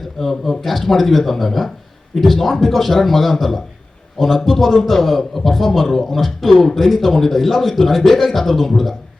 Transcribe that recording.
Caste ಮಾಡಿದೀವಿ ಅಂತ ಅಂದಾಗ, it is not because Sharan ಮಗ ಅಂತಲ್ಲ. ಅವನ ಅದ್ಭುತವಾದಂಥ ಪರ್ಫಾರ್ಮರು, ಅವನಷ್ಟು ಟ್ರೈನಿಂಗ್ ತಗೊಂಡಿದ್ದ, ಎಲ್ಲಾನು ಇತ್ತು. ನನಗೆ ಬೇಕಾಗಿತ್ತು ಆ ಥರದ್ದು ಒಂದು ಹುಡುಗ.